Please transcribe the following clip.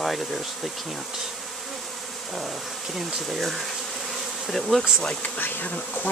Of there so they can't get into there. But it looks like I haven't quite.